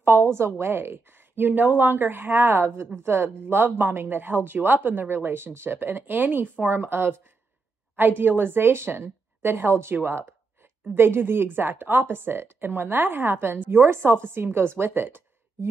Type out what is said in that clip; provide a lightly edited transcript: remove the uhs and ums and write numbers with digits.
Falls away. You no longer have the love bombing that held you up in the relationship and any form of idealization that held you up. They do the exact opposite. And when that happens, your self-esteem goes with it.